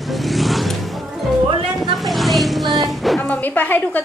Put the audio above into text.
โอ้โห เล่นนะเป็นลิงเลยเอามามีไปให้ดูกระ